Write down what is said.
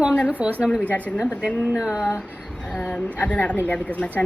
പോകാമെന്നായിരുന്നു first നമ്മൾ വിചാരിച്ചിരുന്നത്. But then അത് നടന്നില്ല, because Machan.